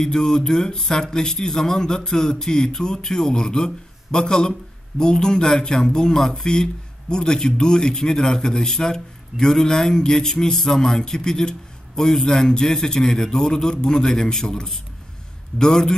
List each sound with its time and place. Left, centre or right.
0.0 s a man's voice: centre